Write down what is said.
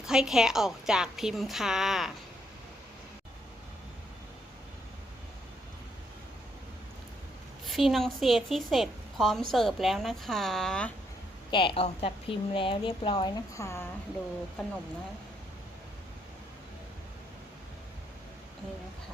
ค่อยแคะออกจากพิมพ์ค่ะ ฟินังเซียที่เสร็จพร้อมเสิร์ฟแล้วนะคะ แกะออกจากพิมพ์แล้วเรียบร้อยนะคะ ดูขนมนะ นี่นะคะ